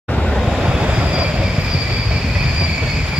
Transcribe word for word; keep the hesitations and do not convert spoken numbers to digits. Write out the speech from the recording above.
(no speech)